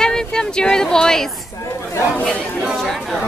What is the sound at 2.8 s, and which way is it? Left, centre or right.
Speech, centre.